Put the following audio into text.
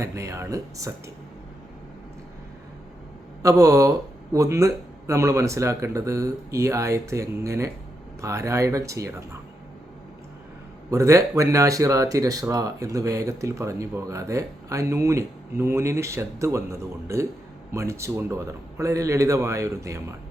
തന്നെയാണ് സത്യം. അപ്പോൾ ഒന്ന് നമ്മൾ മനസ്സിലാക്കേണ്ടത് ഈ ആയത്ത് എങ്ങനെ പാരായണം ചെയ്യണമെന്നാണ്. വെറുതെ വന്നാശിറാത്തി നശ്റ എന്ന് വേഗത്തിൽ പറഞ്ഞു പോകാതെ ആ നൂനിന് ഷദ് വന്നതുകൊണ്ട് മണിച്ചുകൊണ്ട് ഓതണം. വളരെ ലളിതമായൊരു നിയമമാണ്.